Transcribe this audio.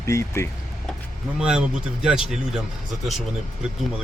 Обійти. Ми маємо бути вдячні людям за те, що вони придумали.